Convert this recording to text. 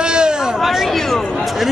How are you?